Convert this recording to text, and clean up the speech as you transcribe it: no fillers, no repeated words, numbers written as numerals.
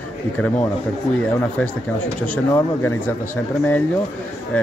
Di Cremona, per cui è una festa che ha un successo enorme, organizzata sempre meglio.